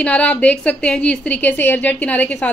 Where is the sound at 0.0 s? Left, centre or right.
Left.